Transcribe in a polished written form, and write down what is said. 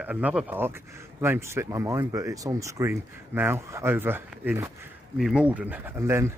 Another park, the name slipped my mind, but it's on screen now, over in New Malden. And then